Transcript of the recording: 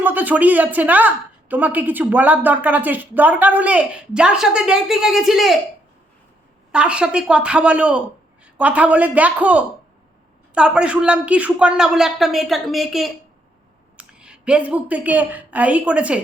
মতো ছড়িয়ে যাচ্ছে না। তোমাকে কিছু বলার দরকার আছে। দরকার হলে যার সাথে ডেটিংয়ে গেছিলে তার সাথে কথা বলো, কথা বলে দেখো। তারপরে শুনলাম কি সুকন্যা বলে একটা মেয়েকে ফেসবুক থেকে ই করেছে।